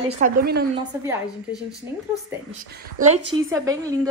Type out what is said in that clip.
Ela está dominando nossa viagem, que a gente nem trouxe tênis. Letícia, bem linda.